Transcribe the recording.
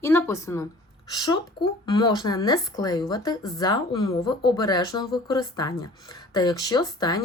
І написано: шопку можна не склеювати за умови обережного використання, та якщо стан